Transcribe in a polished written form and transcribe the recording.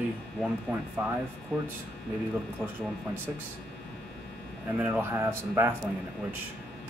1.5 quarts, maybe a little bit closer to 1.6. And then it'll have some baffling in it, which